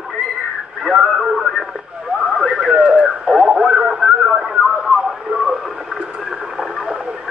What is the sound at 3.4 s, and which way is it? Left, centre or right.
Radio, centre.